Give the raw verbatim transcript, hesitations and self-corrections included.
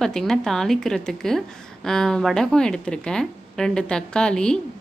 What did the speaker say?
பார்த்திங்கன்னா தாளிக்கிறதுக்கு வடகம் எடுத்திருக்கேன், ரெண்டு தக்காளி.